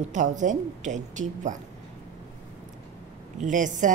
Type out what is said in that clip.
2021. Lesson.